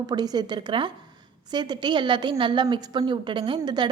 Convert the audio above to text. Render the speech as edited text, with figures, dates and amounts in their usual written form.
பொடி சேர்த்துருக்குறேன். சேர்த்துட்டு எல்லாத்தையும் நல்லா மிக்ஸ் பண்ணி விட்டுடுங்க. இந்த தடவை.